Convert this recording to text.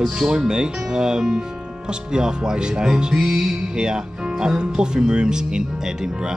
Join me, possibly the halfway stage here at the Puffin Rooms in Edinburgh.